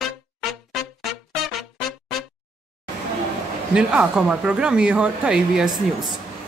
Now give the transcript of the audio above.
Nilqagħkom għal programm ieħor ta' EVS News.